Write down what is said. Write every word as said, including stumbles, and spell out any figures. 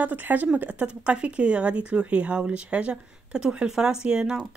شاطت الحاجة ما تتبقى فيك غادي تلوحيها ولا شي حاجة، كتوحل في راسي أنا.